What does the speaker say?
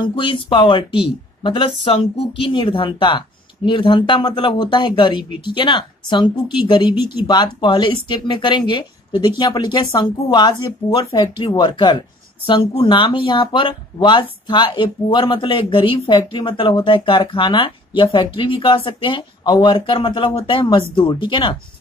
Shanku is poverty मतलब शंकु की निर्धनता। निर्धनता मतलब होता है गरीबी, ठीक है ना। शंकु की गरीबी की बात पहले स्टेप में करेंगे। तो देखिए यहाँ पर लिखा है Shanku was a poor factory worker. Shanku नाम है यहाँ पर, वाज था, ए पुअर मतलब एक गरीब, फैक्ट्री मतलब होता है कारखाना या फैक्ट्री भी कह सकते हैं, और वर्कर मतलब होता है मजदूर, ठीक है ना।